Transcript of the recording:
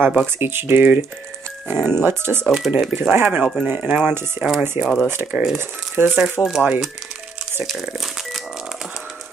$5 each dude. And let's just open it because I haven't opened it and I want to see all those stickers because it's their full body stickers.